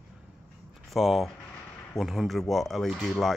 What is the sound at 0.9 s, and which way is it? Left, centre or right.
Speech, centre.